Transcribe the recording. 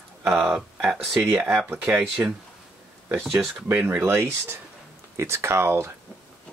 Cydia application that's just been released. It's called